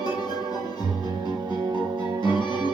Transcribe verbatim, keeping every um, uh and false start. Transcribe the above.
(no speech)